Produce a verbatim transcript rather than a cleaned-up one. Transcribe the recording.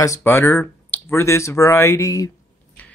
Butter for this variety.